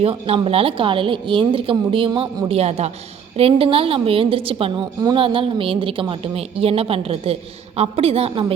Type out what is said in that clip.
நம்மளால் காலையில் ஏந்திரிக்க முடியுமா முடியாதா? 2 நாள் நம்ம எழுந்திரிச்சு பண்ணுவோம், 3ஆவது நாள் நம்ம எழுந்திரிக்க மாட்டோமே, என்ன பண்ணுறது? அப்படி தான் நம்ம.